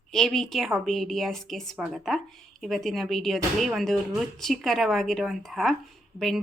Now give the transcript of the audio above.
AVK hobby ಐಡಿಯಾಸ್ಗೆ ಸ್ವಾಗತ. ಇವತ್ತಿನ ವಿಡಿಯೋದಲ್ಲಿ ಒಂದು ರುಚಿಕರವಾಗಿರುವಂತಹ ಬೆಂಡೆ.